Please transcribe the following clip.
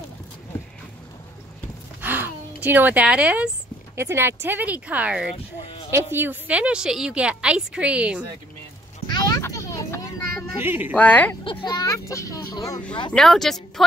Do you know what that is? It's an activity card. If you finish it, you get ice cream. I have to hit him, Mama. What? I have to hit him. No, just push.